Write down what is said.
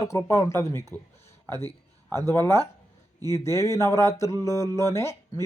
కృప ఉంటుంది మీకు అది. అందువల్ల ఈ దేవీ నవరాత్రుల్లోనే.